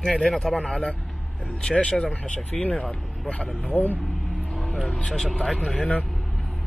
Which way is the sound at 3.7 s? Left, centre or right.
Left.